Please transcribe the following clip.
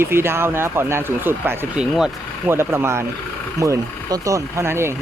ฟรีดาวน์นะผ่อนนานสูงสุด 84 งวด งวดละประมาณหมื่นต้นๆ เท่านั้นเอง